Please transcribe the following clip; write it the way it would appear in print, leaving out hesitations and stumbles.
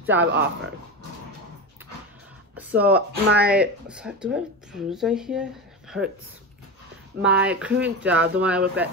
Job offer. So my, do I have a bruise right here? It hurts. My current job, the one I work at.